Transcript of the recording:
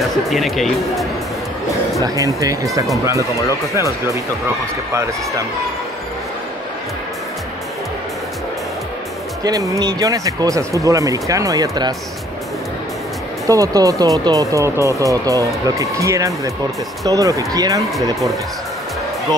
Se tiene que ir. La gente está comprando como locos. Vean los globitos rojos, qué padres están. Tienen millones de cosas. Fútbol americano ahí atrás. Todo, todo, todo, todo, todo, todo, todo, todo. Lo que quieran de deportes. Todo lo que quieran de deportes.